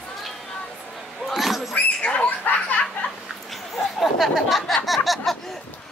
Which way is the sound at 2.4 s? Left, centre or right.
Left.